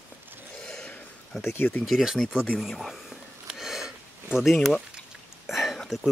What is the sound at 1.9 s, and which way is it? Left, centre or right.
Speech, centre.